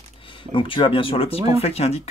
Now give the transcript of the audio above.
Donc tu as bien sûr le petit pamphlet qui indique.